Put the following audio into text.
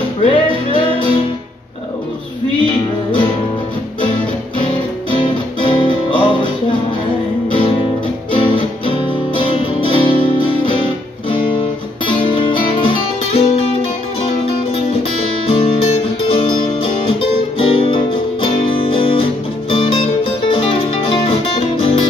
Pressure I was feeling all the time.